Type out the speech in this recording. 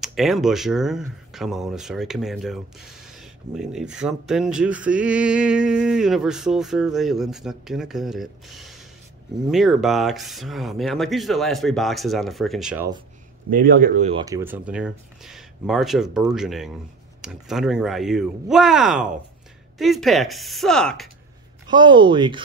Ambusher. Come on, Asari Commando. We need something juicy. Universal Surveillance, not gonna cut it. Mirror Box. Oh, man. I'm like, these are the last three boxes on the freaking shelf. Maybe I'll get really lucky with something here. March of Burgeoning and Thundering Ryu. Wow! These packs suck! Holy